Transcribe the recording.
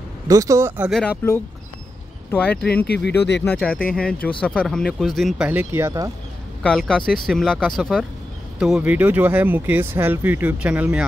दोस्तों अगर आप लोग टॉय ट्रेन की वीडियो देखना चाहते हैं, जो सफ़र हमने कुछ दिन पहले किया था कालका से शिमला का सफ़र, तो वो वीडियो जो है मुकेश help YouTube channel में।